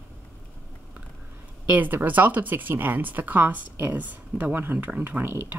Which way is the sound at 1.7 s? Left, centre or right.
Right.